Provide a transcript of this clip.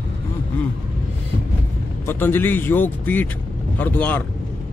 पतंजलि योग पीठ Haridwar.